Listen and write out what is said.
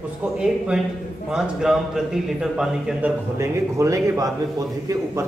उसको 1.5 ग्राम प्रति लीटर पानी के अंदर घोलेंगे। घोलने के बाद में पौधे के ऊपर।